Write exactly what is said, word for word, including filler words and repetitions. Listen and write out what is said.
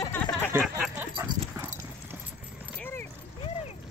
Get her, get her.